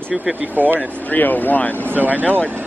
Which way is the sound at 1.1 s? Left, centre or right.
Left.